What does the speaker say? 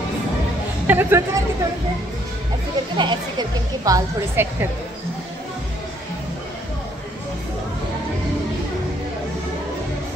मैंने सोचा कि थोड़े से ऐसे करके ना, ऐसे करके इनके बाल थोड़े सेट कर दूँ।